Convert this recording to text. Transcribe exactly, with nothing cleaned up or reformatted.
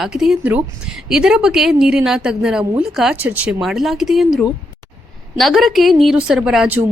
ಆಗಿದೆ ಎಂದರು. ಇದರ ಬಗ್ಗೆ ನೀರಿನ ತಜ್ಞರ ಮೂಲಕ ಚರ್ಚೆ ಮಾಡಲಾಗಿದೆ ಎಂದರು. ನಗರಕ್ಕೆ ನೀರು ಸರಬರಾಜು.